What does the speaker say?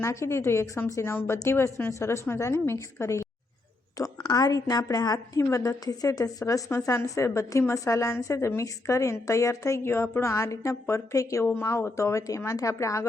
નાખી દીધું એક ચમચીને. બધી વસ્તુને સરસ મજાની મિક્સ કરી. તો આ રીતના આપણે હાથની મદદથી છે તે સરસ મજાનું છે બધી મસાલાને છે તે મિક્સ કરીને તૈયાર થઈ ગયો આપણો આ રીતના પરફેક્ટ એવો માવો. તો હવે તેમાંથી આપણે આગળ.